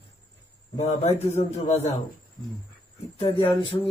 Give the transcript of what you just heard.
বা বাদ্যযন্ত্র বাজাও ইত্যাদি আনুষঙ্গিক।